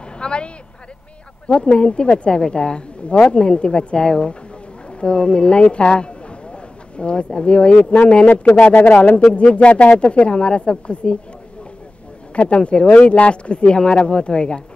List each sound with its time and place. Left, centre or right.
0.2 s speech: left
1.5 s speech: left
8.5 s speech: left
9.3 s speech: left
12.4 s speech: left
12.7 s speech: left
13.3 s speech: left